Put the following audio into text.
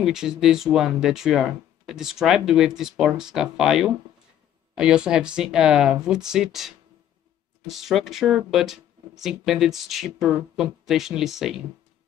Which is this one that we are described with this POSCAR file. I also have Wurtzite structure, but zinc blende is cheaper computationally saying.